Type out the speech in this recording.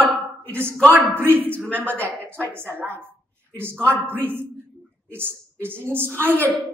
It is God breathed. Remember that. That's why it is alive. It is God breathed. It's inspired.